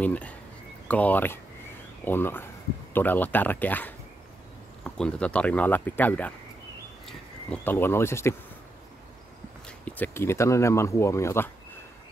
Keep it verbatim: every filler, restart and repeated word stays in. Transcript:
Kaari on todella tärkeä, kun tätä tarinaa läpi käydään. Mutta luonnollisesti itse kiinnitän enemmän huomiota.